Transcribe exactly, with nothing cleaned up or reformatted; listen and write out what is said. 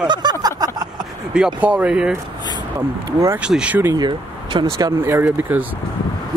We got Paul right here. Um, we're actually shooting here, trying to scout an area because